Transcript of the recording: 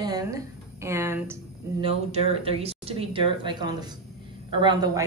In and no dirt. There used to be dirt like on the around the white.